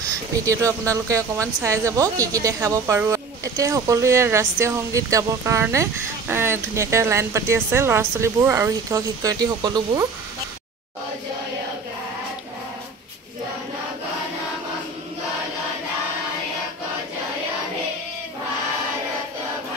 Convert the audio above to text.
ভিডিঅ'টো আপোনালোকে অকণমান চাই যাব, কি কি দেখাব পাৰোঁ। এতিয়া সকলোৱে ৰাষ্ট্ৰীয় সংগীত গাবৰ কাৰণে ধুনীয়াকৈ লাইন পাতি আছে, ল'ৰা ছোৱালীবোৰ আৰু শিক্ষক শিক্ষয়িত্ৰী সকলোবোৰ।